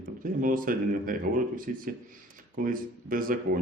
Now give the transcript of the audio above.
Твоє милосердя нехай говорять усі ці колись беззаконня.